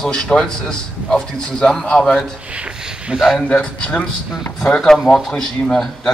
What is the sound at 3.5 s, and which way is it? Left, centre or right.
Speech, centre.